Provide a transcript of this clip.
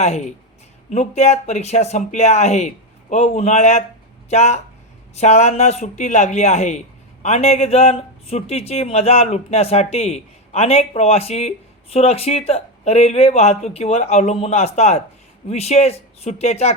आहे. नुकत्याच परीक्षा संपल्या आहेत व उन्हाळ्याच्या शाळांना सुट्टी लागली आहे. अनेकजण सुट्टीची मजा लुटण्यासाठी अनेक प्रवासी सुरक्षित रेल्वे वाहतुकीवर अवलंबून असतात. विशेष सुट्ट्याच्या.